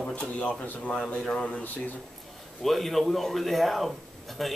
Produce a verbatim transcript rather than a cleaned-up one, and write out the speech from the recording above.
Over to the offensive line later on in the season? Well, you know, we don't really have.